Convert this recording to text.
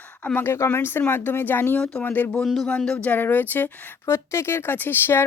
আমাকে কমেন্টসের মাধ্যমে জানিও। তোমাদের বন্ধু বান্ধব যারা রয়েছে প্রত্যেকের কাছে শেয়ার।